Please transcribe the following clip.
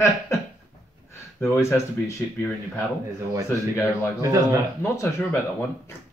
There always has to be a shit beer in your paddle. There's always a shit So you go beer. like, It doesn't matter. Not so sure about that one.